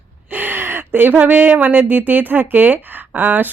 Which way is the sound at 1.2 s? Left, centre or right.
Right.